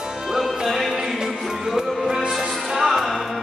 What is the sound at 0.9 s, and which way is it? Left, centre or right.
Music, centre.